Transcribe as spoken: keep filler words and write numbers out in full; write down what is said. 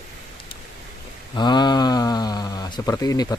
Ah, seperti ini.